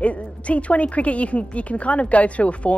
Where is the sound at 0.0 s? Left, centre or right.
Left.